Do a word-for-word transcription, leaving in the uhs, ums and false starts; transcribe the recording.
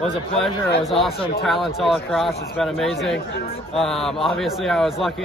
It was a pleasure. It was awesome. Talents all across. It's been amazing. Um, obviously, I was lucky.